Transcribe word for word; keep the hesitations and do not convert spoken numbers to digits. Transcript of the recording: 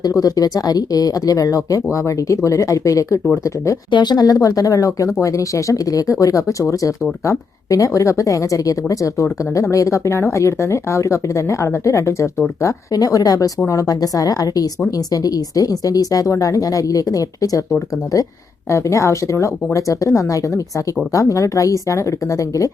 കുതിർത്തി വെച്ച അരി അതിലെ വെള്ളമൊക്കെ പോകാൻ വേണ്ടിയിട്ട് ഇതുപോലെ ഒരു അരിപ്പയിലേക്ക് ഇട്ട് കൊടുത്തിട്ടുണ്ട്. അത്യാവശ്യം നല്ലതുപോലെ തന്നെ വെള്ളമൊക്കെ ഒന്ന് പോയതിന് ശേഷം ഇതിലേക്ക് ഒരു കപ്പ് ചോറ് ചേർത്ത് കൊടുക്കാം. പിന്നെ ഒരു കപ്പ് തേങ്ങ ചിരകിയതും കൂടെ ചേർത്ത് കൊടുക്കുന്നുണ്ട്. നമ്മൾ ഏത് കപ്പിനാണോ അരി എടുത്തത് ആ ഒരു കപ്പിന് തന്നെ അളന്നിട്ട് രണ്ടും ചേർത്ത് കൊടുക്കുക. പിന്നെ ഒരു ടേബിൾ സ്പൂണോളം പഞ്ചസാര, അര teaspoon instant yeast. Instant yeast ആയതുകൊണ്ടാണ് ഞാൻ അരിയിലേക്ക് നേരിട്ട് ചേർത്ത് കൊടുക്കുന്നത്. പിന്നെ ആവശ്യത്തിനുള്ള ഉപ്പും കൂടെ ചേർത്തിട്ട് നന്നായിട്ടൊന്ന് മിക്സ് ആക്കി കൊടുക്കാം. നിങ്ങൾ ഡ്രൈ ഈസ്റ്റാണ് എടുക്കുന്നതെങ്കിൽ.